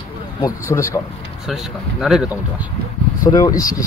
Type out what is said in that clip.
もうそれしか。それしかなれると思ってました。それを意識。